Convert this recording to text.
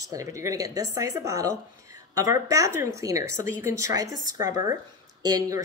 Cleaner, but you're gonna get this size of bottle of our bathroom cleaner so that you can try the scrubber in your